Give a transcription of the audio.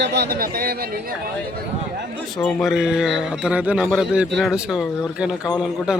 So మరి అతనైతే number అయితే చెప్పినాడు. సో ఎవరికైనా కావాలనుకుంటే.